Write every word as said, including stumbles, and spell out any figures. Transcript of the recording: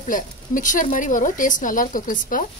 Mixer மாதிரி வரும், taste நல்லா இருக்கும் கிறிஸ்பா.